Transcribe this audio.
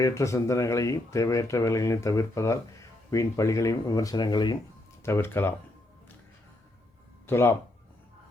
தேவையற்ற சிந்தனைகளையும் தேவையற்ற வேலைகளையும் தவிர்ப்பதால் வீண் பழிகளையும் விமர்சனங்களையும் தவிர்க்கலாம். துலாம்.